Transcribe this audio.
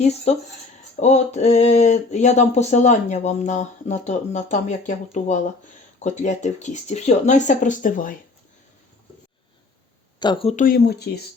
Тісто. От, я дам посилання вам на там, як я готувала котлети в тісті. Все, най все простиває. Так, готуємо тісто.